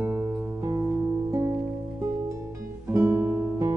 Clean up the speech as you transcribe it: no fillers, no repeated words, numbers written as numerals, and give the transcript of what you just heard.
(no speech)